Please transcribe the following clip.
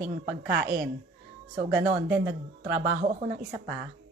Pagkain. So, ganon. Then, nagtrabaho ako ng isa pa.